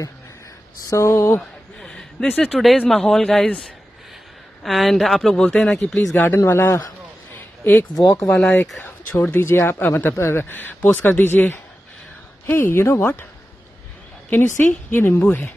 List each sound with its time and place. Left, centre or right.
0.8 s speech: left
1.4 s a sound: centre
2.4 s speech: centre
4.6 s speech: centre
6.1 s speech: left
7.3 s a sound: left
7.9 s speech: left
8.3 s speech: left
8.8 s speech: left
10.1 s speech: left
10.5 s speech: left
14.3 s speech: left